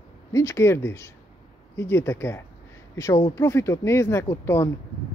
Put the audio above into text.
Nincs kérdés. Higgyétek el. És ahol profitot néznek, ottan.